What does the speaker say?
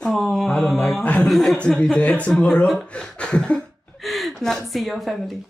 Oh. I don't like to be dead tomorrow. Not see your family.